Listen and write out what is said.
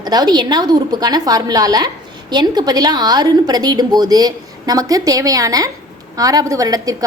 அதாவது என்னாவது உறுப்புக்கான ஃபார்முலாவில் எண்ணுக்கு பதிலாக 6ன்னு பிரதியிடும்போது நமக்கு தேவையான ஆறாவது வருடத்திற்கான.